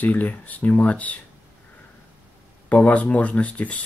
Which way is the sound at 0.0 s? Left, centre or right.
Left.